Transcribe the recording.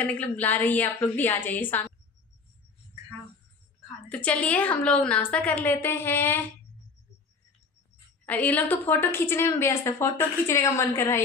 करने के लिए बुला रही है, आप लोग भी आ जाइए शाम। तो चलिए हम लोग नाश्ता कर लेते हैं। और ये लोग तो फोटो खींचने में व्यस्त है, फोटो खींचने का मन कर रहा है।